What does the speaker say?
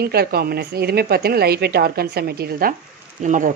Colour combination. இதுவுமே பார்த்தீங்கன்னா light weight organza material தான். இந்த மாதிரி.